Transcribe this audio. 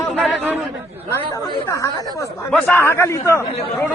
बसा हाकाली इथं.